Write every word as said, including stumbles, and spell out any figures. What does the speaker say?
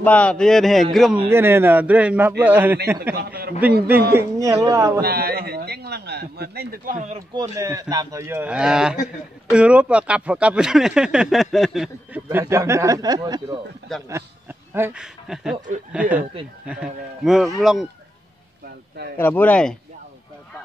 Ba tiền hè grum cái này là drei map lợ bing bing bing nghe loa. Chén lăng à mà nên được qua rụp côn làm thời giờ. À Europe cặp cặp. Mưa long cái là bố đây.